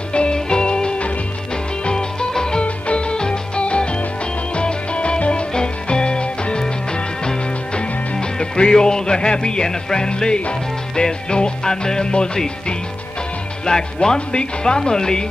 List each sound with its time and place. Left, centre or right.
0.1 s music: left
7.7 s music: left
13.7 s speech: left
14.0 s music: left